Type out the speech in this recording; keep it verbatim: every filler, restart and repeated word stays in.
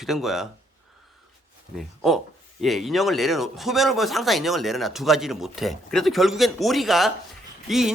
된 거야. 네. 어, 예, 인형을 내려놓, 소변을 보면서 항상 인형을 내려놔. 두 가지를 못해. 그래서 결국엔 오리가 이.